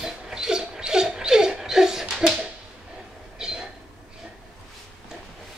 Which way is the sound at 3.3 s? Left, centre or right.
Centre.